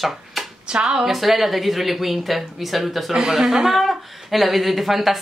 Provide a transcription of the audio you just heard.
Ciao. Ciao. Mia sorella da dietro le quinte vi saluta solo con la sua mano e la vedrete fantastica.